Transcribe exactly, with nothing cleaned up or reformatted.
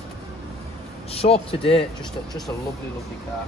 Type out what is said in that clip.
So up to date, just a, just a lovely, lovely car.